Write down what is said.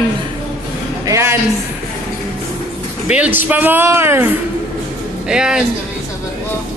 Ayan. Builds pa more. Ayan.